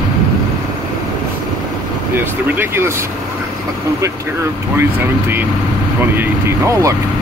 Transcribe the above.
Yes, the ridiculous winter of 2017, 2018. Oh, look.